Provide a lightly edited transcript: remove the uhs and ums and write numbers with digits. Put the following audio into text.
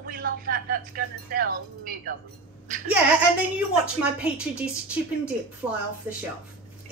We love that, that's going to sell. It doesn't. Yeah, and then you watch my Petri dish chip and dip fly off the shelf.